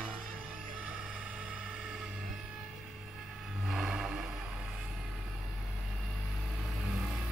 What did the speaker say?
(no speech)